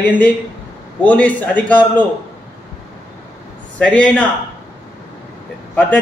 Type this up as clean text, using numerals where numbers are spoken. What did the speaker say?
జరిగింది. పోలీస్ అధికారులు సరి అయిన పద్ధతి.